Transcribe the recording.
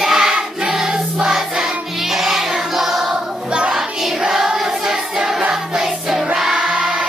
That moose was an animal. Rocky Road was just a rough place to ride.